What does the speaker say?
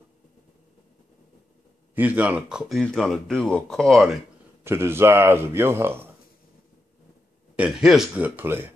He's going to do according to the desires of your heart in his good pleasure.